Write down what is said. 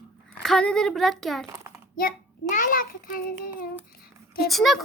Karneleri bırak gel. Ya ne alaka kardeşim? İçine.